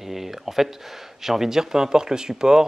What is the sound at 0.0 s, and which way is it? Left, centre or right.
Speech, centre.